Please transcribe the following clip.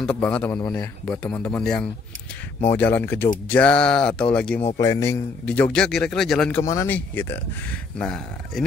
Mantep banget teman-teman ya, buat teman-teman yang mau jalan ke Jogja atau lagi mau planning di Jogja kira-kira jalan kemana nih gitu. Nah, ini.